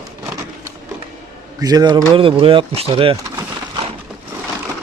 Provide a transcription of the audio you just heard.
Güzel arabaları da buraya atmışlar he.